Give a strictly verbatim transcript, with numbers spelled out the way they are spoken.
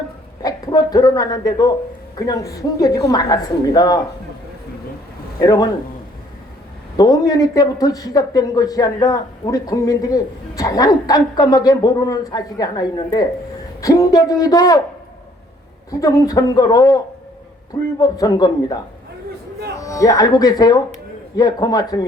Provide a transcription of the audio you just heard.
백 퍼센트 드러났는데도 그냥 숨겨지고 말았습니다. 여러분, 노무현이 때부터 시작된 것이 아니라 우리 국민들이 가장 깜깜하게 모르는 사실이 하나 있는데, 김대중이도 부정선거로 불법선거입니다. 예, 알고 계세요? 예, 고맙습니다.